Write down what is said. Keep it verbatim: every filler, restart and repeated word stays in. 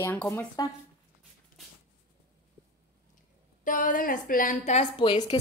Vean cómo está. Todas las plantas pues que